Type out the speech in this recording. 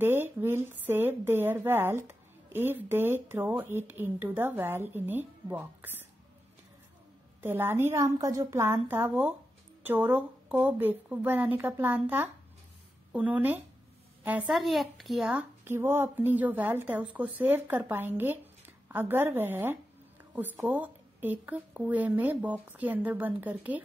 They will save their wealth if they throw it into the well in a box. Tenali Ram का जो plan था वो चोरों को बेवकूफ बनाने का प्लान था। उन्होंने ऐसा रिएक्ट किया कि वो अपनी जो वेल्थ है उसको सेव कर पाएंगे अगर वह उसको एक कुएं में बॉक्स के अंदर बंद करके।